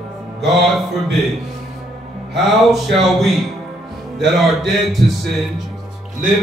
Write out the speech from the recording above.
God forbid. How shall we that are dead to sin live